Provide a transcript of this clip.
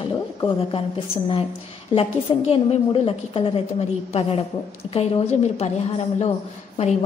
ఎక్కువగా కనిపిస్తున్నాయి. లక్కీ సంఖ్య 83, లక్కీ కలర్ అయితే మరి పగడపు. ఇక ఈరోజు మీరు పరిహారంలో మరి.